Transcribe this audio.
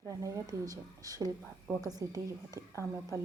ప్రణయ తేజం. శిల్ప ఒక సిటీ యువతి. ఆమె.